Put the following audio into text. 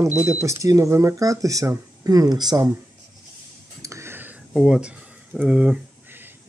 Буде постійно вимикатися сам. От.